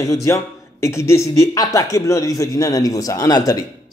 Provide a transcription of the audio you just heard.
Jodi an, e ki deside atake Blondedy Ferdinand nan nivo sa. Ann al tande.